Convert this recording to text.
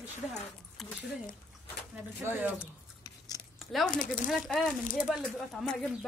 بشرها يابا، بشرها. إحنا بنحب. لا يابا. لا، وإحنا جايبينها لك من اللي هي بقى اللي بيبقى طعمها جامد.